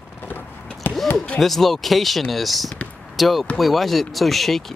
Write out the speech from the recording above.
This location is dope. Wait, why is it so shaky?